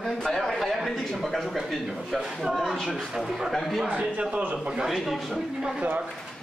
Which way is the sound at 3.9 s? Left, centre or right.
Right.